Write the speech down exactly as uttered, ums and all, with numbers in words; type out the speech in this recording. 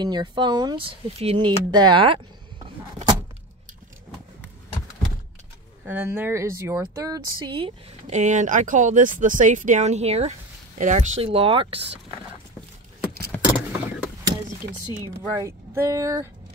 In your phones if you need that. And then there is your third seat, and I call this the safe down here. It actually locks, as you can see right there.